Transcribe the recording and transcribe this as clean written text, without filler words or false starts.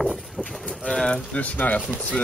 Dus nou ja, goed.